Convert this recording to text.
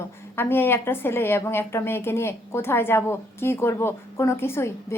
আমি এই একটা ছেলে এবং একটা মেয়েকে নিয়ে কোথায় যাব, কি করব, কোনো কিছুই।